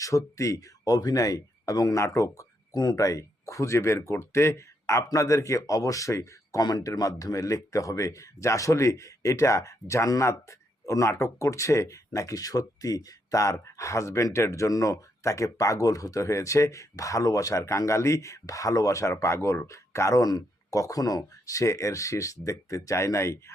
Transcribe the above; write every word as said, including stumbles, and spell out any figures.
সত্যি অভিনয় এবং নাটক কোনোটাই খুঁজে বের করতে আপনাদেরকে অবশ্যই কমেন্টের মাধ্যমে লিখতে হবে যে আসলে এটা জান্নাত নাটক করছে নাকি সত্যি তার হাজব্যান্ডের জন্য তাকে পাগল হতে হয়েছে, ভালোবাসার কাঙ্গালি, ভালোবাসার পাগল। কারণ কখনো সে এর শেষ দেখতে চায় নাই।